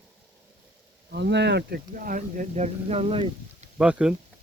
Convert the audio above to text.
Anlayın artık. Derdinizi anlayın. Bakın.